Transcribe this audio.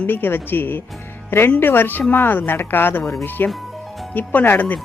நம்பிக்கை வச்சு 2 வருஷமாக அது நடக்காத ஒரு விஷயம் இப்போ நடந்துடுச்சு.